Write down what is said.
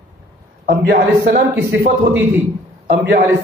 अंबिया अलैहिस्सलाम की सिफत होती थी। अंबिया।